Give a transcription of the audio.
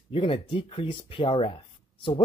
You're going to decrease PRF. So what